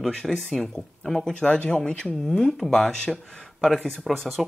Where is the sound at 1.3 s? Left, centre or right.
Left; by 4.4 s centre.